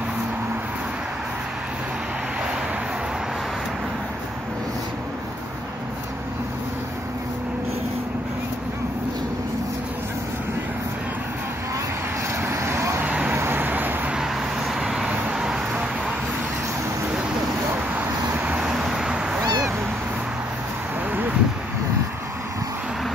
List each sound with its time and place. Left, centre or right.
12.4 s vehicle: right
13.0 s vehicle: right
13.3 s vehicle: right
14.1 s vehicle: centre
17.9 s vehicle: right
18.7 s cat: centre
21.1 s a sound: right